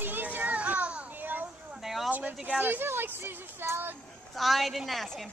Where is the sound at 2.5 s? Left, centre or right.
Right.